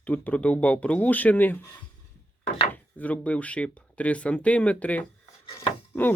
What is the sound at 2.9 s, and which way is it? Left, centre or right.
Speech, left.